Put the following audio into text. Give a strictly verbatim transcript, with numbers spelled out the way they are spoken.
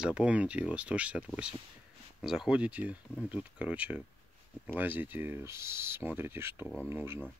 Запомните его, сто шестьдесят восемь. Заходите, ну и тут, короче, лазите, смотрите, что вам нужно.